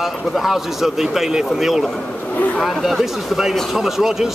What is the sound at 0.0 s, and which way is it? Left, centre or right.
Speech, centre.